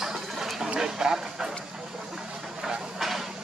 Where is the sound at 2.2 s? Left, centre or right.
Centre.